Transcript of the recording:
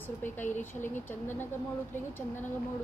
रुपये का e rickshaw लेंगे, चंदन नगर मोड़ उतरेंगे। चंदन नगर मोड़।